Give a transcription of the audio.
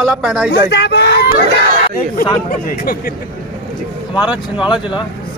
माला पहनाई जाएगी। हमारा छिंदवाड़ा जिला।